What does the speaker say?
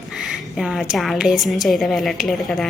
చాలా డేస్ నుంచి అయితే వెళ్ళట్లేదు కదా.